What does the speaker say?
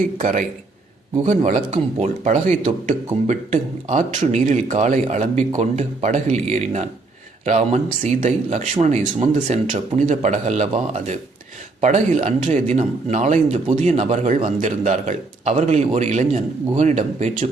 கரை. குகன் வழக்கம் போல் படகை தொட்டு கும்பிட்டு ஆற்று நீரில் காலை அலம்பிக் கொண்டு படகில் ஏறினான். ராமன், சீதை, லக்ஷ்மணனை சுமந்து சென்ற புனித படகல்லவா அது. படகில் அன்றைய தினம் நாலைந்து புதிய நபர்கள் வந்திருந்தார்கள். அவர்களில் ஒரு இளைஞன் குகனிடம் பேச்சு.